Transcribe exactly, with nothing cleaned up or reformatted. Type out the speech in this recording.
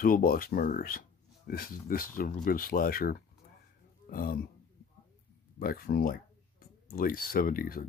Toolbox Murders. This is this is a good slasher. Um, back from like the late seventies, I